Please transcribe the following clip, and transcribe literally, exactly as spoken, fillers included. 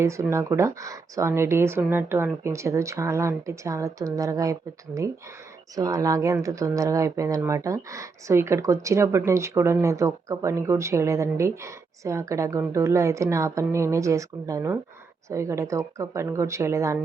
Days ఉన్నా కూడా so అన్ని డేస్ ఉన్నట్టు అనిపించదు. చాలా అంటే చాలా తొందరగా అయిపోతుంది. సో అలాగే అంత తొందరగా అయిపోయింది అనమాట. సో ఇక్కడికి వచ్చినప్పటి నుంచి కూడా నేనైతే ఒక్క పని కూడా చేయలేదండి. సో అక్కడ గుంటూరులో అయితే నా పని నేనే చేసుకుంటాను. సో ఇక్కడైతే ఒక్క పని కూడా చేయలేదు.